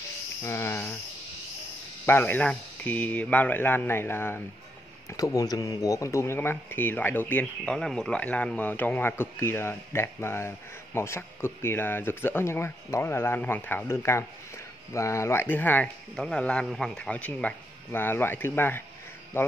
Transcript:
Ba loại lan thì ba loại lan này là thuộc vùng rừng của Kon Tum nha các bác. Thì loại đầu tiên đó là một loại lan mà cho hoa cực kỳ là đẹp và màu sắc cực kỳ là rực rỡ nha các bác, đó là lan hoàng thảo đơn cam. Và loại thứ hai đó là lan hoàng thảo trinh bạch. Và loại thứ ba đó.